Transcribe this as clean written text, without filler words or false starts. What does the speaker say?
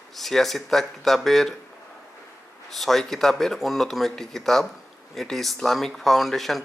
সিহাহ সিত্তা কিতাবের 6 কিতাবের অন্যতম একটি কিতাব। এটি ইসলামিক ফাউন্ডেশন।